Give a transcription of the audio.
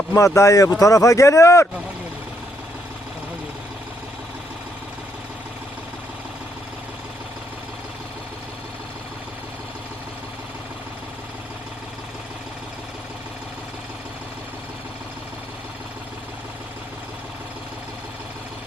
Yapma dayı, bu tarafa geliyor. Tarafa geliyor. Tarafa geliyor.